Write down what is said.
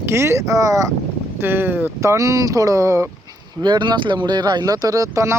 की ते तण थोडं वेळ नसल्यामुळे राहिलं तर.